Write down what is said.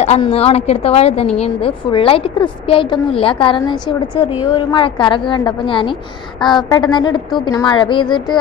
അന്ന് ഉണക്കിയെടുത്ത വഴുതനങ്ങയുണ്ട്. ഫുള്ളായിട്ട് ക്രിസ്പി ആയിട്ടൊന്നുമില്ല. കാരണം എന്ന് വെച്ചാൽ ഇവിടെ ചെറിയൊരു മഴക്കാറൊക്കെ കണ്ടപ്പോൾ ഞാൻ പെട്ടെന്ന് തന്നെ എടുത്തു. പിന്നെ മഴ പെയ്തിട്ട്.